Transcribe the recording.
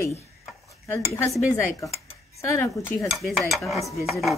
हल्दी हसबे जायका, सारा कुछ ही हसबे जायका, हसबे ज़रूरत।